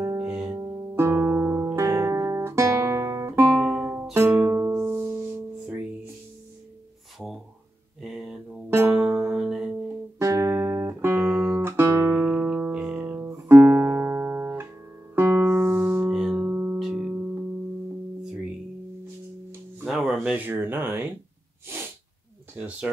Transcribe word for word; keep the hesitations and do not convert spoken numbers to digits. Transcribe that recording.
And four and one and two, three, four and one and two and three and four and two, three. Now we're on measure nine. It's gonna start.